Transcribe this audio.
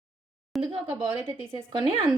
ముందుగా ఒక బౌల్ అయితే తీసేసుకొని.